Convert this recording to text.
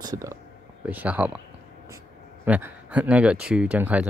次的微笑号码，没有那个区间快车。